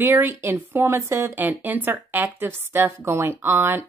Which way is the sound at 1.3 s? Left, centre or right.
Right.